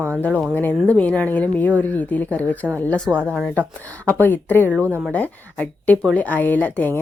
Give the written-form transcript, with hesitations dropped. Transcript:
മാന്തളോ അങ്ങനെ എന്ത് മീനാണെങ്കിലും ഈ ഒരു രീതിയിൽ കറി വെച്ചാൽ നല്ല സ്വാദാണ് കേട്ടോ. അപ്പോൾ ഇത്രയേ ഉള്ളൂ നമ്മുടെ അടിപൊളി അയല തേങ്ങ.